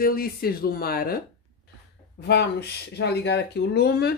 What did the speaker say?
Delícias do mar. Vamos já ligar aqui o lume.